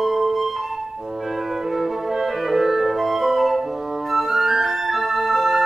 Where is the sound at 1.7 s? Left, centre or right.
Centre.